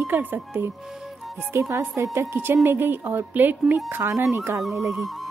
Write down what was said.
कर सकते। इसके बाद सरिता किचन में गई और प्लेट में खाना निकालने लगी।